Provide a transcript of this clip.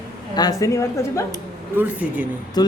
આ શેની વાર્તા છે બા? તુલસીજીની.